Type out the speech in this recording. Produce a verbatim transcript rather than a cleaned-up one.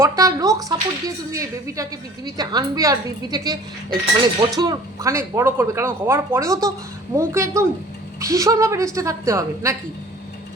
কটা লোক সাপোর্ট দিয়ে তুমি এই বেবিটাকে পৃথিবীতে আনবে আর বেবিটাকে মানে বছর খানেক বড় করবে, কারণ হওয়ার পরেও তো মৌকে একদম ভীষণভাবে রেস্টে থাকতে হবে নাকি?